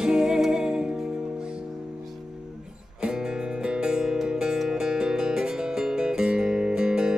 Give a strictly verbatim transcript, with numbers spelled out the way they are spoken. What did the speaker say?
Kiss.